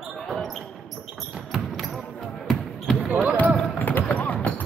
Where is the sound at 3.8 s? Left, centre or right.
Left.